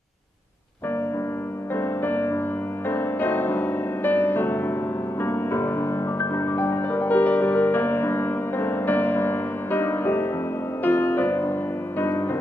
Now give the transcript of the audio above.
(no speech)